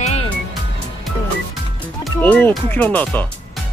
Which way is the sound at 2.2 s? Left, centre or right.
Centre.